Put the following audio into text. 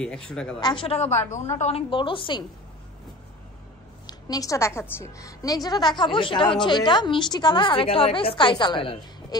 100 টাকা বাড়বে। 100 টাকা বাড়বে। ওনাটা অনেক বড়, সেম। নেক্সটটা দেখাচ্ছি। নেক্সট যেটা দেখাবো সেটা হচ্ছে এটা মিষ্টি কালার, আর একটা হবে স্কাই কালার।